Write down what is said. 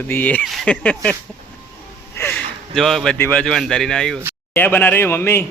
દિયે. જો, બધી બાજુ અંધારીને આવ્યું. ક્યાં બના રહી હો મમ્મી?